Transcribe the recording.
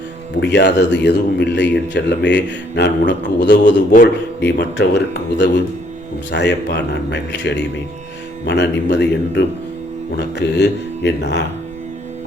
முடியாதது எதுவும் இல்லை என் செல்லமே. நான் உனக்கு உதவுவது போல் நீ மற்றவருக்கு உதவு. உன் சாயப்பா நான் மகிழ்ச்சி அடைவேன். மன நிம்மதி என்றும் உனக்கு என்.